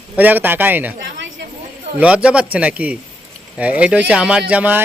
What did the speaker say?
ওই দেখো তাকায় না, লজ্জা পাচ্ছে নাকি? এইটা হচ্ছে আমার জামাই।